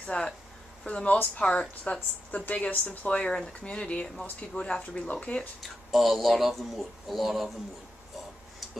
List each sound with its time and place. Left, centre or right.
0.0 s speech: left
1.1 s speech: left
5.6 s speech: centre